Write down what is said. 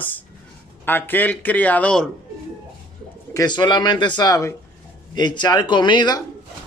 Aquel criador que solamente sabe echar comida.